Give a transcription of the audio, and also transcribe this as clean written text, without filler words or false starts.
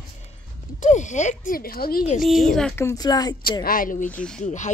What the heck did Huggy just do? I can fly there. Alright, Luigi, dude, how